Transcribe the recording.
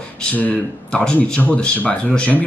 是导致你之后的失败。所以说选品。